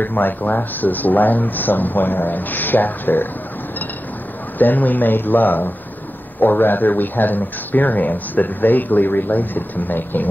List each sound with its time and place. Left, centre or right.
0.0 s speech: left
4.6 s speech: left